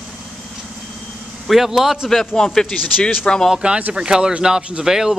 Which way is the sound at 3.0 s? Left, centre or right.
Left.